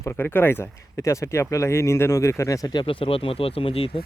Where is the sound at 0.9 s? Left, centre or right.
Left.